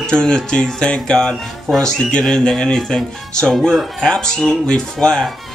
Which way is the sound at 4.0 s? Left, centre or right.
Centre.